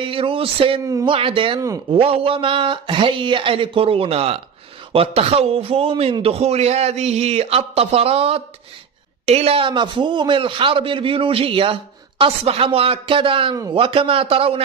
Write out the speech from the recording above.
فيروس معدن، وهو ما هيأ لكورونا. والتخوف من دخول هذه الطفرات إلى مفهوم الحرب البيولوجية أصبح مؤكدا، وكما ترون.